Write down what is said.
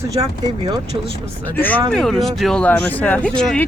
Sıcak demiyor, çalışmasına devam Üşümüyoruz ediyor. diyorlar mesela. Hiç Üşümüyoruz diyor.